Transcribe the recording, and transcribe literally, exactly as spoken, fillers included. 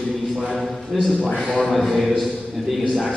Union flag. This is by far my favorite, and being a Saxon.